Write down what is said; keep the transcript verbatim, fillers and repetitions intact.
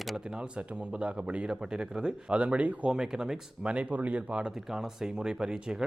திணைக்களத்தினால் சற்று முன்பதாக வெளியிடப்பட்டிருக்கிறது. அதன்படி ஹோம் எக்கனாமிக்ஸ் மனைப்பொருளியல் பாடத்திற்கான செய்முறை பரீட்சைகள்.